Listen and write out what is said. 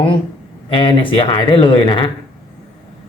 แอร์เนี่ยเสียหายได้เลยนะฮะ